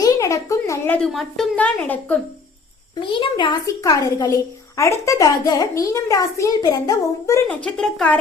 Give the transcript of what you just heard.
நடக்கும், நல்லது மட்டும்தான் நடக்கும். மீனம் ராசிக்காரர்களே, அடுத்ததாக மீனம் ராசியில் பிறந்த ஒவ்வொரு நட்சத்திரக்காரர்களும்.